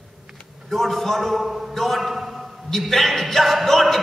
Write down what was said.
Don't follow, don't depend, just don't depend.